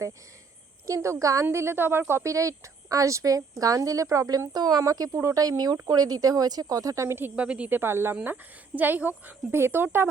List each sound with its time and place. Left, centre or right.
0.9 s speech: right
1.5 s speech: right
7.3 s speech: centre
7.7 s speech: right
8.1 s speech: right